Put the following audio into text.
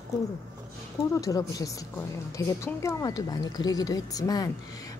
꼬로 들어보셨을 거예요. 되게 풍경화도 많이 그리기도 했지만